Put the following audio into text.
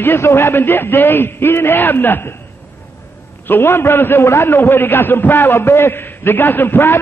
It just so happened this day, he didn't have nothing. So one brother said, well, I know where they got some private bed. They got some private.